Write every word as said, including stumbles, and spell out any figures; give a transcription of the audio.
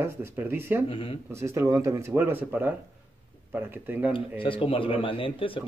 Desperdician. Ujú. Entonces este algodón también se vuelve a separar para que tengan... O sea, es como el remanente. Se